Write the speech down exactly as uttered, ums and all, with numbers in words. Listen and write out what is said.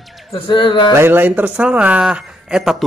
Terserah. Lain-lain terserah. Eta.